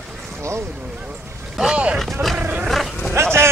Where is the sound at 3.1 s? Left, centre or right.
Right.